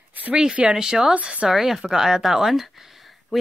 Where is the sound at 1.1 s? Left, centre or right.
Right.